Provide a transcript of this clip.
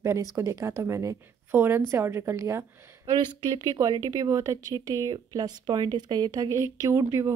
मैंने इसको देखा तो मैंने फ़ौरन से ऑर्डर कर लिया। और इस क्लिप की क्वालिटी भी बहुत अच्छी थी। प्लस पॉइंट इसका ये था कि ये क्यूट भी बहुत।